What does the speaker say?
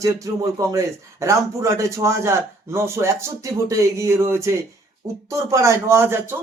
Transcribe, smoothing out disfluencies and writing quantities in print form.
তৃণমূল কংগ্রেস। রামপুরহাটে 6,961 ভোটে এগিয়ে রয়েছে। উত্তরপাড়ায় 9,000।